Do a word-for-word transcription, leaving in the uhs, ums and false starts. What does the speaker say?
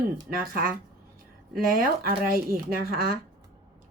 นะคะ แล้วอะไรอีกนะคะ